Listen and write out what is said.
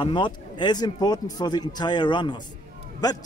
Are not as important for the entire runoff. But